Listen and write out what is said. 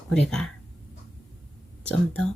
우리가 좀 더.